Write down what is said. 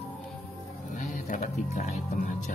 Nah, dapat 3 item aja.